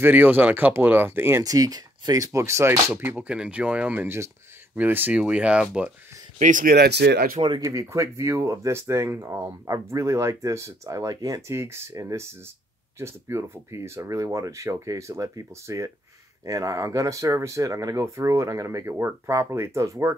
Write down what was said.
Videos on a couple of the antique Facebook sites so people can enjoy them and just really see what we have. But basically, that's it. I just wanted to give you a quick view of this thing. I really like this. I like antiques, and this is just a beautiful piece. I really wanted to showcase it, let people see it. And I'm going to service it. I'm going to go through it. I'm going to make it work properly. It does work.